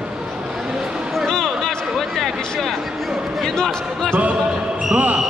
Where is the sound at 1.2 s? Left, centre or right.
Centre.